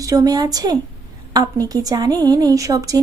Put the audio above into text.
জমে আছে? আপনি কি জানেন এই সব জিনিস?